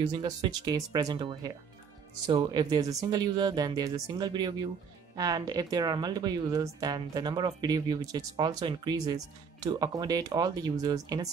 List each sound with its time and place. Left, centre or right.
0.0 s a woman's voice: centre